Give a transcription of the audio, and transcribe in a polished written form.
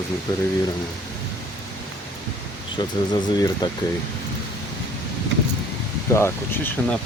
Ми перевіримо, що це за звір такий. Так, очищена.